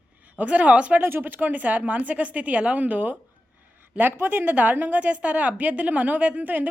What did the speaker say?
ఒకసారి హాస్పిటల్లో చూపించుకోండి సార్, మానసిక స్థితి ఎలా ఉందో. లేకపోతే ఇంత దారుణంగా చేస్తారా? అభ్యర్థుల మనోవేదనతో ఎందుకు?